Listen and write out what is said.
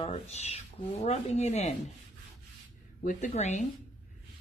Start scrubbing it in with the grain.